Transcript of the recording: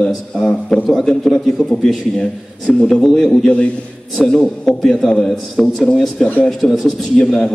A proto agentura Ticho po pěšině si mu dovoluje udělit cenu Opětavec. S tou cenou je spjaté ještě něco příjemného.